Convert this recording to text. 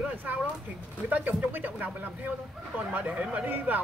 Nó là sao đó thì người ta trồng trong cái chậu nào mình làm theo thôi. Còn mà để mà đi vào.